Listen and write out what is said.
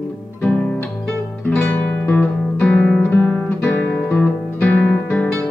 (no speech)